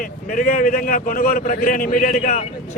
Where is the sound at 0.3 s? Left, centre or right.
Left.